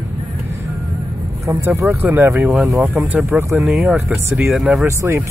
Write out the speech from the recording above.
Welcome to Brooklyn, everyone. Welcome to Brooklyn, New York, the city that never sleeps.